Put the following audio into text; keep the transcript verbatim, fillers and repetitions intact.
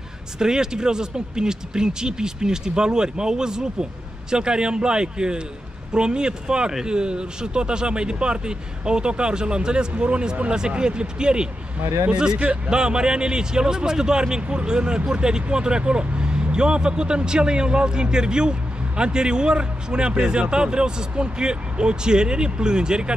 Se trăiește, vreau să spun, pe niște principii și pe niște valori. Mă auzi, Lupu, cel care îmi blai că promit, fac și tot așa mai departe, autocarul și ăla. Am înțeles că Voronin spune la secretele puterii. Marian O zis că, da, Marian Elici. El a spus că doarme în, cur, în curtea de conturi acolo. Eu am făcut în celălalt interviu anterior și unde am prezentat, vreau să spun că o cerere, plângere care